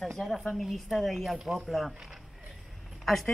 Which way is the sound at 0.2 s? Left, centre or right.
Centre.